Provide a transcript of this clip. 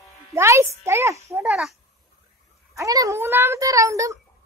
Guys, ഇങ്ങോട്ടാടാ. അങ്ങനെ മൂന്നാമത്തെ റൗണ്ടും.